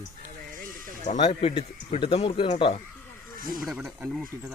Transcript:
പണ പിടുത്തം മുറുക്ക് കേട്ടോ. ഇവിടെ ഇവിടെ എന്റെ മുട്ടിന്റെ.